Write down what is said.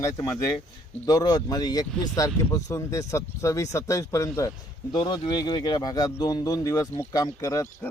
सांगायचं म्हणजे दररोज म्हणजे 21 तारखेपासून ते 26-27पर्यंत दररोज वेगवेगळ्या भागात दोन दोन दिवस मुक्काम करत करत.